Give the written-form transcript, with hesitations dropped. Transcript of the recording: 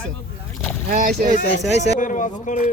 হ্যাঁ, আইসে আইসে আইসে।